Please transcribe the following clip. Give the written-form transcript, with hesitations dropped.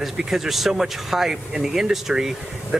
Is because there's so much hype in the industry that